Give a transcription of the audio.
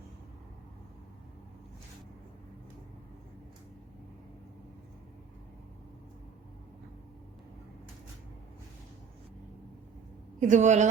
ഇതുപോലെ.